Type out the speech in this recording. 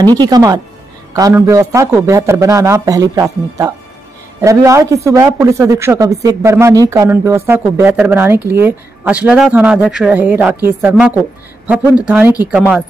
की कमान, कानून व्यवस्था को बेहतर बनाना पहली प्राथमिकता। रविवार की सुबह पुलिस अधीक्षक अभिषेक वर्मा ने कानून व्यवस्था को बेहतर बनाने के लिए अछल्दा थाना अध्यक्ष रहे राकेश शर्मा को फफूंद थाने की कमान।